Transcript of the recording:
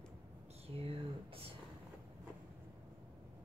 Cute.